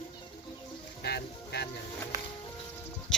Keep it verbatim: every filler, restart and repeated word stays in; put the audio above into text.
การการอย่าง